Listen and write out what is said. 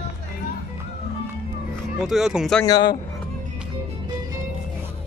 我都有童真㗎。